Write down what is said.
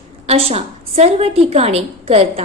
अशा सर्व ठिकाणी करतात.